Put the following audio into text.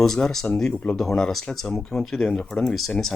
रोजगार संधी उपलब्ध होणार असल्याचं मुख्यमंत्री देवेंद्र फडणवीस यांनी सांगितलं.